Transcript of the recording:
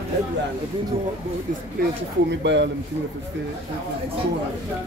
If you know about this place before me buy all them things if stay.